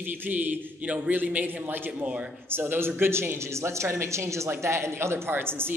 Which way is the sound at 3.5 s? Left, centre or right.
Right.